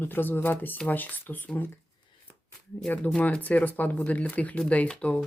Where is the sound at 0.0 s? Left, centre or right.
Left.